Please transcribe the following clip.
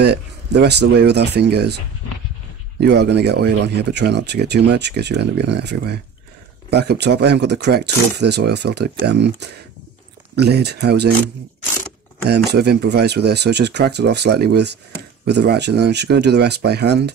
The rest of the way with our fingers. You are going to get oil on here, but try not to get too much because you'll end up getting it everywhere. Back up top, I haven't got the correct tool for this oil filter lid housing, so I've improvised with this. So I just cracked it off slightly with the ratchet, and I'm just going to do the rest by hand.